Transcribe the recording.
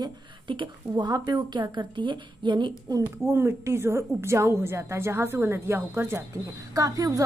है, ठीक है, वहाँ पे वो क्या करती है, यानी वो मिट्टी जो है उपजाऊ हो जाता है जहाँ से वो नदियाँ होकर जाती हैं, काफ़ी उपजाऊ।